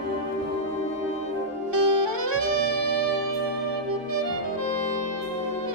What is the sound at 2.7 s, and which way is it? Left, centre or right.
Music, left.